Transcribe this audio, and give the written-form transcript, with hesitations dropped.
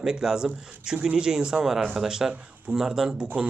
Etmek lazım. Çünkü nice insan var arkadaşlar. Bunlardan bu konu.